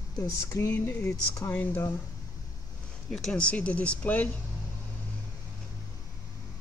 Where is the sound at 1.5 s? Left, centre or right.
Left.